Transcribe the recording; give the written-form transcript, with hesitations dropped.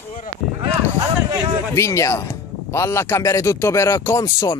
Vigna, palla a cambiare tutto per Conson.